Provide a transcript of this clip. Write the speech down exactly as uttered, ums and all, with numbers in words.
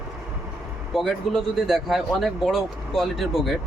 পকেটগুলো যদি দেখায়, অনেক বড় কোয়ালিটির পকেট।